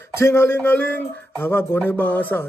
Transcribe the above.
Tingalingaling, havagone basa.